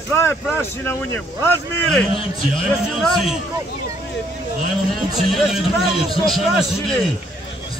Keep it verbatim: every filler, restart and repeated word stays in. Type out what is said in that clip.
Sva je prašina u njemu. Azmire! Ajmo momci, ajmo momci. Ajmo momci, jedan i drugi, slušajmo sudiju.